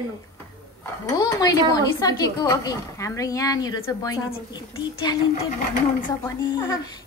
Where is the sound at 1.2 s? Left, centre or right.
Centre.